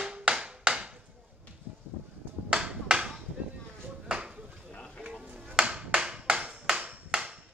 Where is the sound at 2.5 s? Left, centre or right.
Centre.